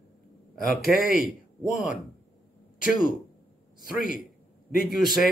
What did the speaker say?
Okay, 1, 2, 3. Did you say?